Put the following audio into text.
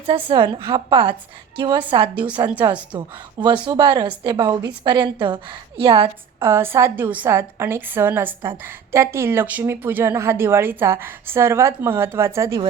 चा सण हा 5 किंवा 7 दिवसांचा असतो. वसुबारस ते भाऊबीजपर्यंत या 7 दिवसात अनेक सण असतात. त्यातील लक्ष्मीपूजन हा दिवाळीचा सर्वात महत्त्वाचा दिवस.